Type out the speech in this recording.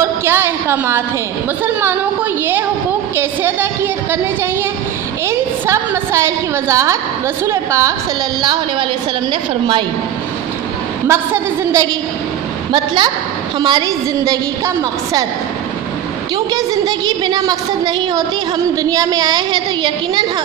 और क्या अहकामात हैं, मुसलमानों को ये हुकूक कैसे अदा किए करने चाहिए, इन सब मसाइल की वजाहत रसूल पाक सल्लल्लाहु अलैहि वसल्लम ने फरमाई। मकसद ज़िंदगी मतलब हमारी ज़िंदगी का मकसद, क्योंकि ज़िंदगी बिना मकसद नहीं होती। हम दुनिया में आए हैं तो यकीनन।